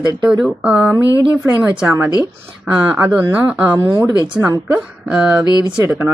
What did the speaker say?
ചെയ്തിട്ട് ഒരു medium flame വെച്ചാൽ മതി. അതൊന്ന് മൂടി വെച്ച് നമുക്ക് വേവിച്ചെടുക്കണം.